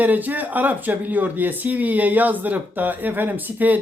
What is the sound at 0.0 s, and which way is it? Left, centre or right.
Speech, right.